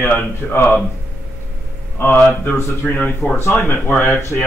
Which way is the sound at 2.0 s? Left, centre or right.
Left.